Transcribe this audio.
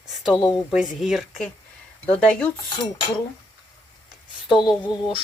Столову без гірки. Додаю цукру, столову ложку.